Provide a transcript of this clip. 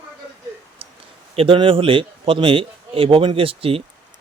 এ ধরনের হলে প্রথমে এই ববিন কেসটি।